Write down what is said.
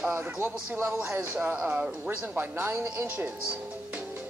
The global sea level has risen by 9 inches.